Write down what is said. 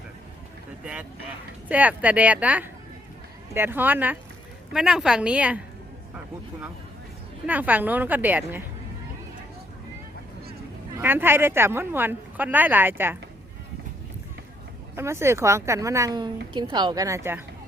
แต่แดดแดด แซ่บแต่แดดนะ แดดฮ้อนนะ ไม่นั่งฝั่งนี้อ่ะ Gut, gut. นั่งฝั่งโน้นก็แดดไง งานไทยด้วยจ้ะม่วนๆคนได้หลายจ้ะคนมาซื้อของกันมานั่งกินข้าวกันนะจ้ะ